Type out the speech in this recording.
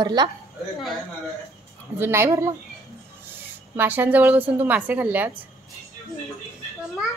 भरला? अजून नाही भरला? माशांजवळ बसून तू मासे खाल्ले आज? मम्मा.